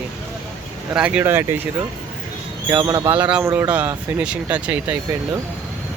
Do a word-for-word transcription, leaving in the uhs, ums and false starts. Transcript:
రాఖీ కూడా కట్టేసిర్రు. ఇక మన బాలరాముడు కూడా ఫినిషింగ్ టచ్ అయితే అయిపోయిండు.